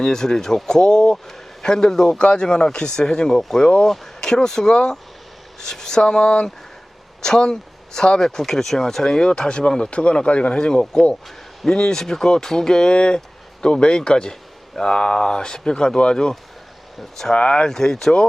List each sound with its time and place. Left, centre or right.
0.0 s speech: centre
4.2 s speech: centre
17.0 s speech: centre
17.3 s speech: left
17.7 s speech: centre